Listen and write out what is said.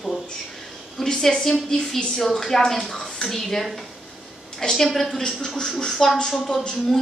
Todos. Por isso é sempre difícil realmente referir as temperaturas, porque os fornos são todos muito